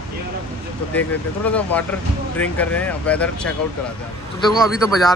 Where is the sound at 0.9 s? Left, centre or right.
Centre.